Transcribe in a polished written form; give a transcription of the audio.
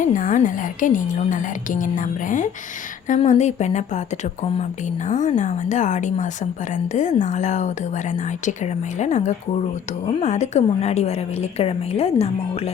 நான் நல்லா இருக்கேன், நீங்களும் நல்லா இருக்கீங்கன்னு நம்புகிறேன். நம்ம வந்து இப்போ என்ன பார்த்துட்ருக்கோம் அப்படின்னா, நான் வந்து ஆடி மாதம் பிறந்து 4வது வர ஞாயிற்றுக்கிழமையில் நாங்கள் கூழ் ஊற்றுவோம். அதுக்கு முன்னாடி வர வெள்ளிக்கிழமையில் நம்ம ஊரில்.